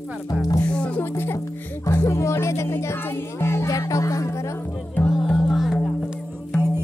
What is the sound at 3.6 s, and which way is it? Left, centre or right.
Music, left.